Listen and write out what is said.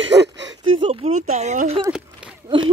Ti so bruta va.